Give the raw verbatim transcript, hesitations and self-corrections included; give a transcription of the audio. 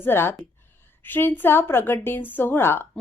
गजरात श्रींचा प्रगट दिन सोहळा.